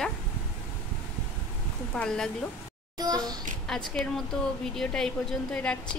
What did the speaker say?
খুব ভালো লাগলো। তো আজকের মতো ভিডিওটা এই পর্যন্তই রাখছি।